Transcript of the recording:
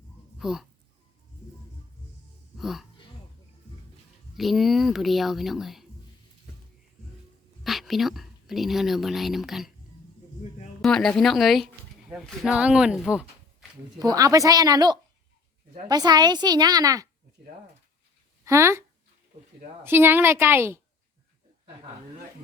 โห โห ลิ้นผู้เดียวพี่น้องเอ้ย ไปพี่น้องไปลิ้นเฮือนเรือบ่ไหลนำกัน ฮอดแล้วพี่น้องเอ้ย น้ององุ่นผู้ ผู้เอาไปใช้อันนั้นลูก ไปใช้สิยังอันน่ะ ฮะ สิยังไรไก่